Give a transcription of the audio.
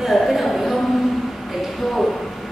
Kết hợp với hông đẩy nhẹ thôi.